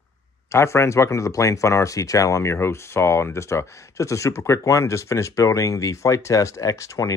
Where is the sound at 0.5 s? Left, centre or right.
Left.